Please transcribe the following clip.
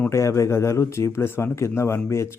150 గజాలు, G+1, కింద 1 BHK.